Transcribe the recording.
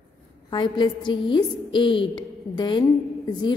5 plus 3 is 8. Then 0.